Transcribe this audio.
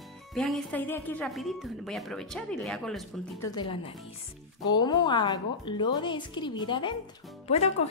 Vean esta idea aquí rapidito. Voy a aprovechar y le hago los puntitos de la nariz. ¿Cómo hago lo de escribir adentro? Puedo coger